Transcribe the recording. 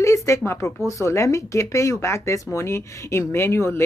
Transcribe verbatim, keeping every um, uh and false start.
Please take my proposal. Let me get pay you back this money in manual.